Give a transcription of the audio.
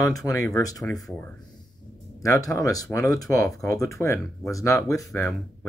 John 20, verse 24. Now Thomas, one of the 12, called the twin, was not with them when